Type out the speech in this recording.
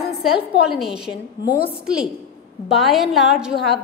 In self-pollination, mostly, by and large, you have